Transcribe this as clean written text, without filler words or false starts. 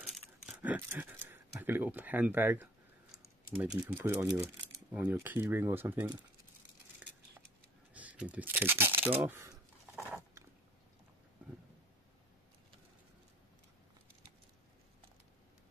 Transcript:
Like a little handbag. Maybe you can put it on your key ring or something. So just take this off.